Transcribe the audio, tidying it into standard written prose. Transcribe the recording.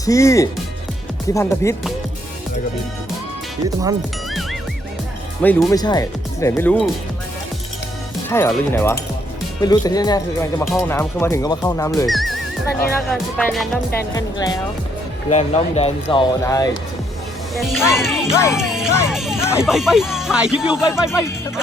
ที่ พันธพิษ อะไรกับพิพิธภัณฑ์ ไม่รู้ไม่ใช่ที่ไหนไม่รู้ ใช่เหรอเราอยู่ไหนวะ ไม่รู้แต่ที่แน่ๆคือกำลังจะมาเข้าห้องน้ำคือมาถึงก็มาเข้าห้องน้ำเลย ตอนนี้เรากำลังจะไป Random Dance กันอีกแล้ว Random Dance all night ไปไปไปถ่ายคลิปอยู่ไปไปไป.